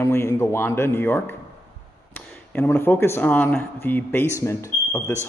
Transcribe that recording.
In Gowanda, New York. And I'm going to focus on the basement of this